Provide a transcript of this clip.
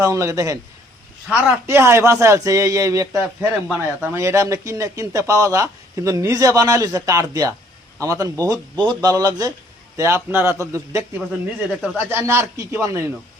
লাগে দেখেন, সারা টেহাই বাঁচায় আছে এই এই একটা ফ্রেম বানায়। তার মানে এটা আপনি কিনতে পাওয়া যায়, কিন্তু নিজে বানাই লইছে কাঠ দিয়া। আমার তো বহুত বহুত ভালো লাগছে। তে আপনারা তো দেখতে পাচ্ছেন, নিজে দেখতে পাচ্ছেন। আচ্ছা, আর কি কি বানাই?